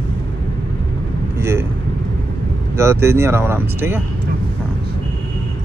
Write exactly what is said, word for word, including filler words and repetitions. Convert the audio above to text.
ये ज़्यादा तेज़ नहीं, आराम आराम से, ठीक है। हाँ।